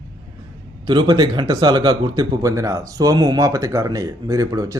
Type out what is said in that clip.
తిరుపతి ఘంటసాలగా గుర్తింపు పొందిన సోము ఉమాపతి గారిని మీరు ఇప్పుడు.